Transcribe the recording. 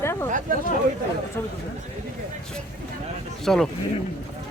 চলো।